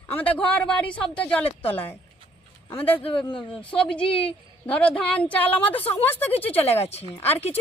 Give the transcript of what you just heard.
আমাদের ঘর বাড়ি সব তো জলের তলায়, আমাদের সবজি ধরো ধান চাল আমাদের সমস্ত কিছু চলে গেছে, আর কিছু।